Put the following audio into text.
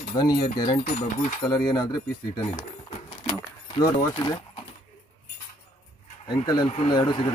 1 year guarantee. Bubbles colour ಏನಾದರೆ piece return ಇದೆ. Pure wash ಇದೆ. Ankle and full ಎರಡು ಸಿಗುತ್ತೆ.